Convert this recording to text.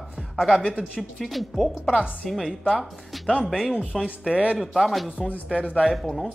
A gaveta de chip fica um pouco para cima aí, tá? Também um som estéreo, tá? Mas os sons estéreos da Apple não